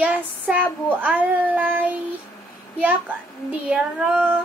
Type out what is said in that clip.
Yahsabu allai yaqdira.